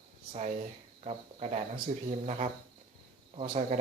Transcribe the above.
ใส่กับกระดาษหนังสือพิมพ์นะครับ พอใส่กระ